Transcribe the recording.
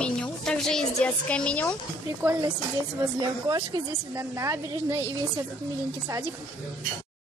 Меню. Также есть детское меню. Прикольно сидеть возле окошка. Здесь видна набережная и весь этот миленький садик.